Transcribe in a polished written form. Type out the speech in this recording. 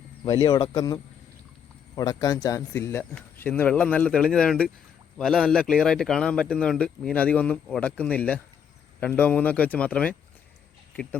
വലിയ ഉടക്കൊന്നും ഉടക്കാൻ ചാൻസ് ഇല്ല. പക്ഷെ ഇന്ന് വെള്ളം നല്ല തെളിഞ്ഞതായതുകൊണ്ട് വല നല്ല ക്ലിയറായിട്ട് കാണാൻ പറ്റുന്നതുകൊണ്ട് മീൻ അധികമൊന്നും ഉടക്കുന്നില്ല. രണ്ടോ മൂന്നൊക്കെ വെച്ച് മാത്രമേ കിട്ടുന്നുള്ളൂ.